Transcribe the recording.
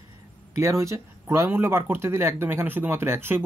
Clear হয়েছে? ক্রয় মূল্য বার করতে দিলে একদম এখানে শুধুমাত্র 100ই।